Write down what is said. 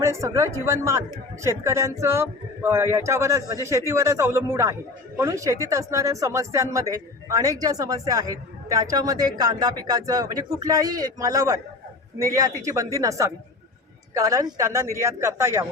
सगळं जीवनमान शेतकऱ्यांचं याच्यावरच म्हणजे शेतीवरच अवलंबून आहे. म्हणून शेतीत असणाऱ्या समस्यांमध्ये अनेक ज्या समस्या आहेत त्याच्यामध्ये कांदा पिकाचं म्हणजे कुठल्याही मालावर निर्यातीची बंदी नसावी, कारण त्यांना निर्यात करता यावं.